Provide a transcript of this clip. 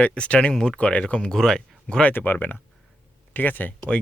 Steering move করে, এরকম ঘুরাইতে পারবে না, ঠিক আছে? ওই।